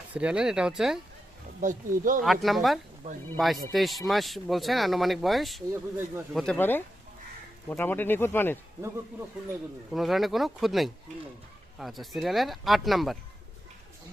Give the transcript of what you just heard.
সিরিয়ালের এটা হচ্ছে 8 নাম্বার, 22-23 মাস বলছেন আনুমানিক বয়স হতে পারে। মোটামুটি নিখুঁত মানের, কোনো ধরনের কোনো খুঁত নেই। আচ্ছা, সিরিয়ালের 8 নাম্বার।